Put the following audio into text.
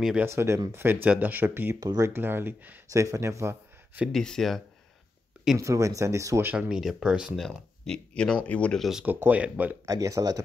Maybe I saw them feds that dash for people regularly. So if I never for this year influence and the social media personnel, you know, it would have just go quiet. But I guess a lot of